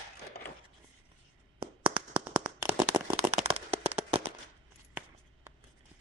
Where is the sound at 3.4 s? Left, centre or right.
Right.